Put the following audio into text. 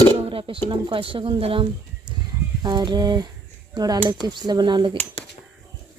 ᱵᱞᱚᱜ ᱨᱮ ᱟᱯᱮ ᱥᱟᱱᱟᱢ ᱠᱚᱣᱟᱜ ᱥᱟᱹᱜᱩᱱ ᱫᱟᱨᱟᱢ᱾ ᱟᱨ ᱱᱚᱰᱮ ᱟᱞᱮ ᱪᱤᱯᱥ ᱞᱮ ᱵᱮᱱᱟᱣ ᱞᱟᱹᱜᱤᱫ᱾